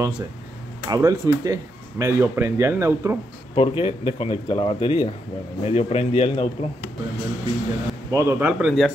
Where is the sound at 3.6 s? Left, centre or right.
Left.